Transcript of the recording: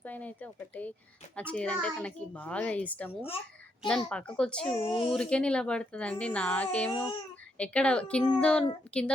పైన అయితే ఒకటే ఆ చీర అంటే తనకి బాగా ఇష్టము. దాని పక్కకొచ్చి ఊరికే నిలబడుతుందండి. నాకేమో ఎక్కడ కింద కింద.